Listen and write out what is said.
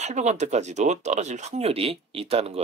800원대까지도 떨어질 확률이 있다는 거예요.